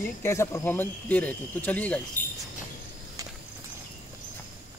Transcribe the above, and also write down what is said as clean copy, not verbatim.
कैसा परफॉर्मेंस दे रहे थे। तो चलिए गाइस।